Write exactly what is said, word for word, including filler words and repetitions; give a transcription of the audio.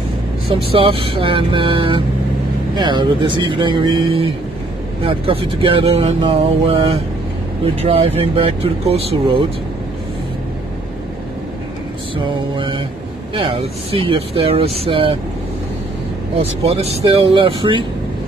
Some stuff, and uh, yeah, but this evening we had coffee together, and now uh, we're driving back to the coastal road. So uh, yeah, let's see if there is uh, our spot is still uh, free.